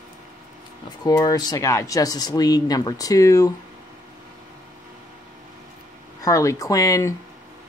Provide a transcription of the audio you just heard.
Of course, I got Justice League number 2. Harley Quinn.